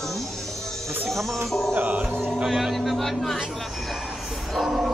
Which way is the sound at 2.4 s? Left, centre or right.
Centre.